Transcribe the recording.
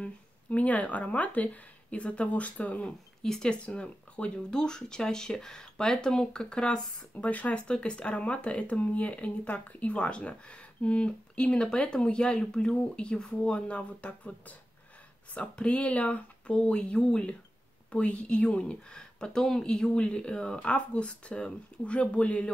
Меняю ароматы из-за того, что, ну, естественно, ходим в душ чаще, поэтому как раз большая стойкость аромата, это мне не так и важно. Именно поэтому я люблю его на вот так вот с апреля по июль, по июнь. Потом июль, август уже более